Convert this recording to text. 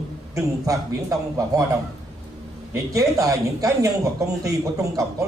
Trừng phạt Biển Đông và Hoa Đông để chế tài những cá nhân và công ty của Trung Cộng có.